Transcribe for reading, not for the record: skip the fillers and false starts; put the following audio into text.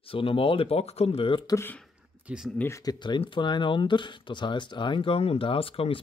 So normale Buck-Converter, die sind nicht getrennt voneinander. Das heißt, Eingang und Ausgang ist